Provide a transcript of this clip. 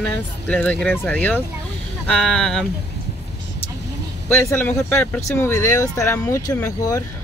Le doy gracias a Dios. Pues a lo mejor para el próximo video estará mucho mejor.